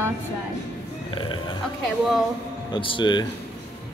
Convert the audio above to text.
Outside. Yeah. Okay, well. Let's see.